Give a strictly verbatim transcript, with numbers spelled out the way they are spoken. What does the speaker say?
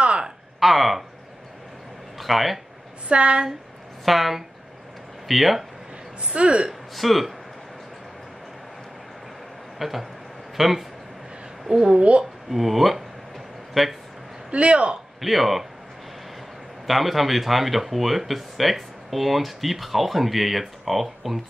二、 Drei, 三、 三, vier, 四、四, weiter, fünf, 五、 五, sechs, 六、 六. Damit haben wir die Zahlen wiederholt bis sechs und die brauchen wir jetzt auch, um